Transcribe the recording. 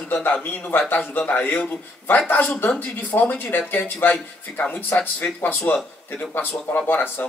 Ajudando a mim, não vai estar ajudando a Eudo, vai estar ajudando de forma indireta, que a gente vai ficar muito satisfeito com a sua, entendeu? Com a sua colaboração.